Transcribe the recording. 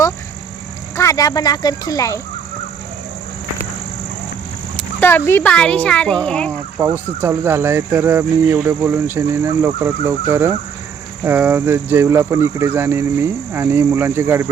खाना बनाकर खिलाए। तो अभी बारिश आ रही है। पाऊस चालू झाला आहे, तर मी एवढं बोलून शनीनं लवकरात लवकर जैवला पण इकडे जाणेन मी आणि मुलांची गाडी.